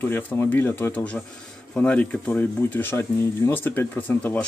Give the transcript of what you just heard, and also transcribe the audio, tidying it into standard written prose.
Автомобиля, то это уже фонарик, который будет решать не 95% ваших.